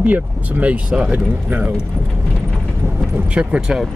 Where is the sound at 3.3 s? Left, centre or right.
Centre.